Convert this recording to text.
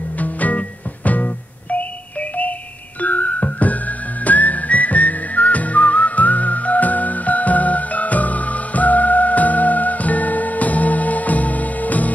(no speech)